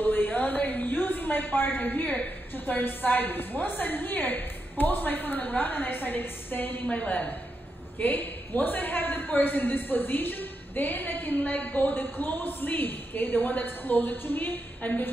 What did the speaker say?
The way under, and using my partner here to turn sideways. Once I'm here, post my foot on the ground and I start extending my leg. Okay? Once I have the person in this position, then I can let go the closed sleeve, okay? The one that's closer to me, I'm going to